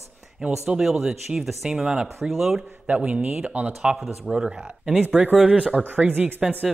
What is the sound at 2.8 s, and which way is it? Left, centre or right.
Speech, right.